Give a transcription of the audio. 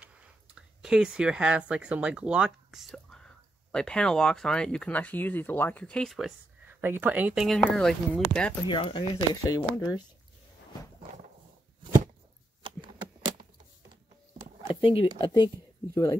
Case here has like some like locks, like panel locks on it. You can actually use these to lock your case with. Like you put anything in here, like remove that. But here, I guess I can show you Wanderers. I think you do it like